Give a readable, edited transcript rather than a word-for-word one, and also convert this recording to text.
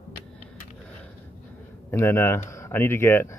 And then I need to get